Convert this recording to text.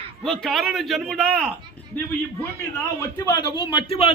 ఓ కారణ జన్ముడా, నీవు ఈ భూమి మీద వట్టివాడవు, మట్టివాడవు.